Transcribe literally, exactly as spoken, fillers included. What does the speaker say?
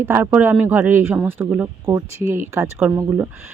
তারপরে আমি ঘরের এই সমস্তগুলো করছি, এই কাজকর্মগুলো।